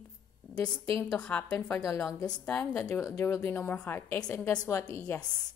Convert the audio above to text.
this thing to happen for the longest time, that there will be no more heartaches. And guess what? Yes.